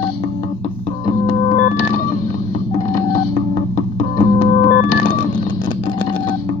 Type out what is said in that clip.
(no speech)